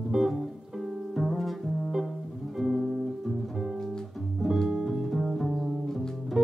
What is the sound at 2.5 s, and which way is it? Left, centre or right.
Music, centre.